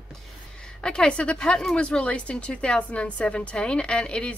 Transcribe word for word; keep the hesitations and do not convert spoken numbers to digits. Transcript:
Okay, so the pattern was released in two thousand seventeen and it is